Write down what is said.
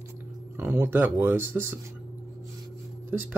I don't know what that was. This